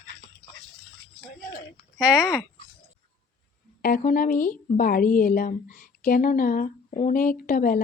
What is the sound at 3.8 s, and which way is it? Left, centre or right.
A woman's voice, left.